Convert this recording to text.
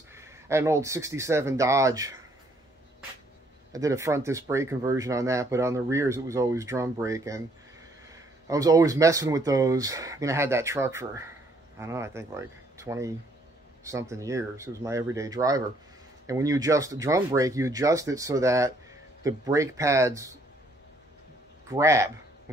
I had an old 67 Dodge. I did a front disc brake conversion on that, but on the rears it was always drum brake, and I was always messing with those. I mean, I had that truck for, I don't know, I think like 20 something years. It was my everyday driver. And when you adjust the drum brake, you adjust it so that the brake pads grab.